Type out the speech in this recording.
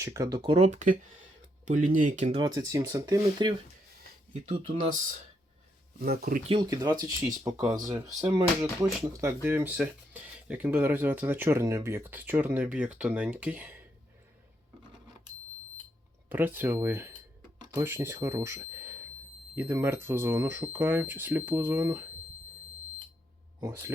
До коробки. По лінійці 27 см. І тут у нас на крутілки 26 показує. Все майже точно. Так, дивимося, як він буде працювати на чорний об'єкт. Чорний об'єкт тоненький. Працює. Точність хороша. Їде мертву зону шукаємо, чи сліпу зону. О,